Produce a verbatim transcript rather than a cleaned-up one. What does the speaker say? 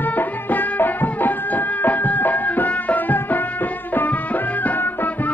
(no speech)